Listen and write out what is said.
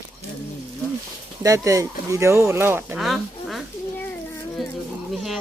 ได้แต่วิดีโอรอดอันนี้ มา อยู่ดีมีแฮง